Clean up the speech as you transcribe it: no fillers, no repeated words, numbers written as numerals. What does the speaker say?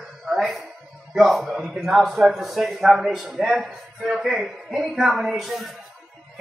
All right, go. And you can now start to set your combination. Then say, okay, any combination.